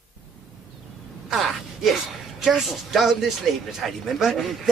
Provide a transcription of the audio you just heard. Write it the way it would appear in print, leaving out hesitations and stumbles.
Ah, yes. Just down this lane, as I remember.